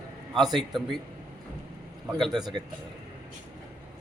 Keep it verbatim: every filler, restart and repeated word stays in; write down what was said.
ஆசை தம்பி, மக்கள் தேச கட்சி தலைவர்.